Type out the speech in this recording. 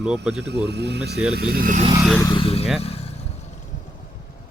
Low பட்ஜெட்டுக்கு ஒரு பூமியுமே சேலுக்கு இல்லைங்க. இந்த பூமி சேலுக்கு இருக்குதுங்க.